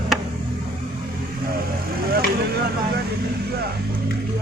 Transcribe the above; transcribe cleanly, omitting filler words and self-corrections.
เรือดิเรือเรือดิเรือ